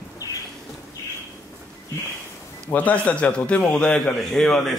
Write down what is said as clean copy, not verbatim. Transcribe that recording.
私たちはとても穏やかで平和で。